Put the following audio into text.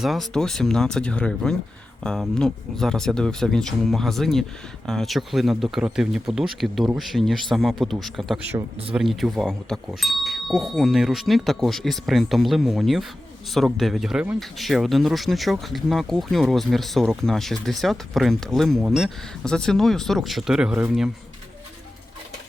За 117 гривень. Ну, зараз я дивився в іншому магазині. Чохли на декоративні подушки дорожчі, ніж сама подушка, так що зверніть увагу також. Кухонний рушник також із принтом лимонів. 49 гривень. Ще один рушничок на кухню, розмір 40 на 60, принт лимони за ціною 44 гривні.